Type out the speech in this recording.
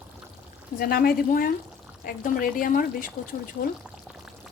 যে নামাই দিব, একদম রেডি আমার বিষ কচুর ঝোল।